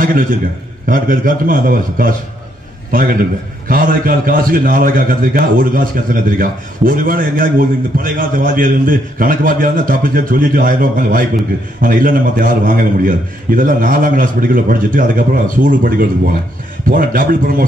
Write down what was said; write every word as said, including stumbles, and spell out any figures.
Packet வச்சிருக்கேன். காட்டு காட்டு காட்டுமா அந்த வருஷம் காசு பாக்கெட் இருக்கு. காரைக்கால் காசுக்கு நாலாக்கால் கத்திரிக்காய், ஒரு காசு கத்திரி கத்திரிக்காய். ஒருவேளை எங்கேயாவது ஒரு இந்த பழைய காலத்து வாத்தியார் இருந்து கணக்கு வாத்தியார் இருந்தால் தப்பிச்சு சொல்லிட்டு ஆயிரம் ரூபாய் உட்காந்து வாய்ப்பு இருக்குது. ஆனால் இல்லைன்னா மற்ற யாரும் வாங்கவே முடியாது. இதெல்லாம் நாலாம் கிளாஸ் படிக்கல படிச்சுட்டு அதுக்கப்புறம் சூடு படிக்கிறதுக்கு போனேன். போன டபுள் ப்ரமோஷன்.